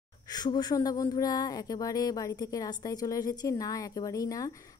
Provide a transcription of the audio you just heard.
শুভ সন্ধ্যা বন্ধুরা, একেবারে বাড়ি থেকে রাস্তায় চলে এসেছি। না, একেবারেই না।